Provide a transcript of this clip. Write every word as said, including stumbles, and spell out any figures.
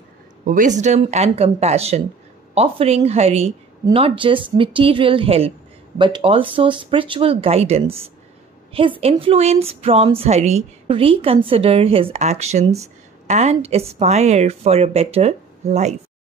wisdom and compassion, offering Hari not just material help but also spiritual guidance. His influence prompts Hari to reconsider his actions and aspire for a better life.